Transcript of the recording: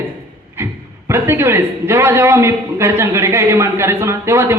प्रत्येक वेळेस जेव्हा जेव्हा मी घरच्यांकडे काही डिमांड करायचो ना, तेव्हा ते.